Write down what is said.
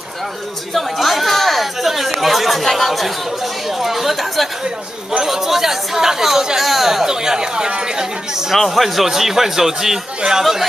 中文今天，好清楚，好清楚。我打算，我如果坐下，大腿坐下去，可能中要2天不2天。然后换手机，换手机。对啊。